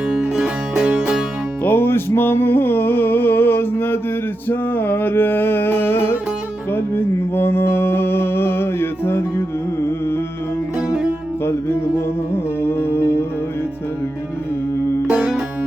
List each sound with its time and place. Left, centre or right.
0.1 s music: centre
1.6 s music: left
6.7 s mantra: left
11.4 s music: left
15.1 s music: centre